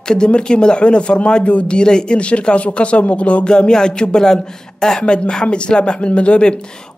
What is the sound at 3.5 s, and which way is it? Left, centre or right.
Speech, centre.